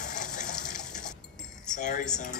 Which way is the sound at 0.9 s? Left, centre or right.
Centre.